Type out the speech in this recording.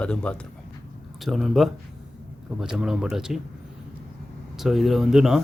அதுவும் பார்த்துருவோம். ஸோ நண்பா, இப்போ பச்சை மிளகா போட்டாச்சு. ஸோ இதில் வந்து நான்